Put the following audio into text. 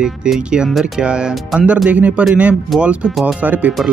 देखते हैं कि अंदर क्या है। अंदर देखने पर इन्हें वॉल्स पे बहुत सारे पेपर।